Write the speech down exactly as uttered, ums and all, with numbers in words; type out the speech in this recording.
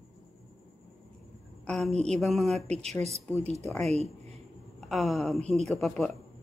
Um, yung ibang mga pictures po dito ay um, hindi ko pa po.